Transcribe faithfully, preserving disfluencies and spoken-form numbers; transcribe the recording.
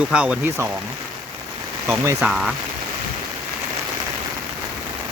เข้าวันที่สอง สองเมษา